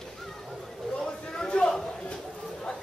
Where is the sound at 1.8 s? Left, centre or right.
Left.